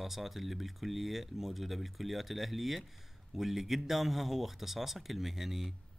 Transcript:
الاختصاصات اللي بالكلية الموجودة بالكليات الأهلية، واللي قدامها هو اختصاصك المهني.